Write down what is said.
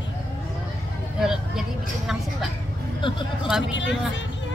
Jadi bikin langsung nggak? Nggak bikin lah.